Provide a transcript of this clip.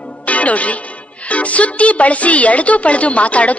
ನೋಡ್ರಿ, ಸುತ್ತಿ ಬಳಸಿ ಎಳೆದು ಪಳೆದು ಮಾತಾಡೋದು.